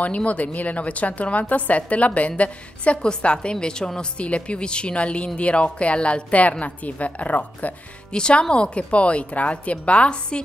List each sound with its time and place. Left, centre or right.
0.0 s a woman's voice: left
8.1 s a woman's voice: centre